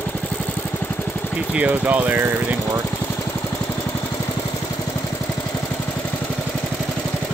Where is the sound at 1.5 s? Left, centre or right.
Right.